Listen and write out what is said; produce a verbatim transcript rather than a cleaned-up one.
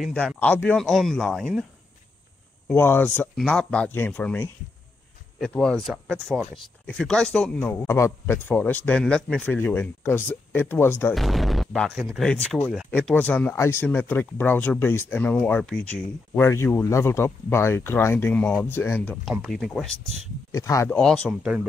Albion Online was not that game for me. It was Pet Forest. If you guys don't know about Pet Forest, then let me fill you in, because it was the back in grade school. It was an isometric browser-based M M O R P G where you leveled up by grinding mobs and completing quests. It had awesome turn-based